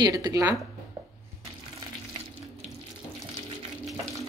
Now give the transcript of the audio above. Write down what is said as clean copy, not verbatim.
எடுத்துக்கலாம்.